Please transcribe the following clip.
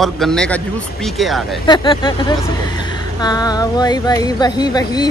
और गन्ने का जूस पी के आ गए। हाँ वही वही वही वही।